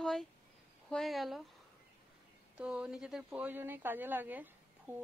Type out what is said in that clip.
হয়ে গেল। তো নিজেদের প্রয়োজনে কাজে লাগে ফুল।